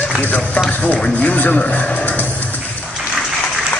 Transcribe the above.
Is a Fox 4 News Alert.